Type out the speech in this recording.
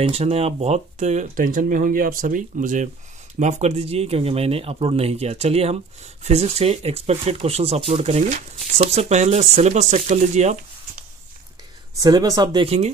Tension है, आप बहुत टेंशन में होंगे आप सभी, मुझे माफ़ कर दीजिए क्योंकि मैंने अपलोड नहीं किया। चलिए हम फिजिक्स के expected questions upload करेंगे। सबसे पहले सिलेबस चेक कर लीजिए आप। सिलेबस आप देखेंगे।